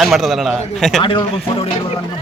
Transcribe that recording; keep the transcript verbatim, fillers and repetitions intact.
ಮಾಡ್ತದಲ್ಲ.